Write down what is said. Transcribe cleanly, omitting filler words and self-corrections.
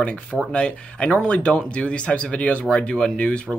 Fortnite. I normally don't do these types of videos where I do a news